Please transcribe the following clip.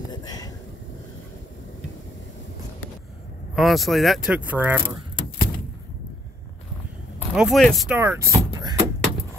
Honestly, that took forever. Hopefully it starts.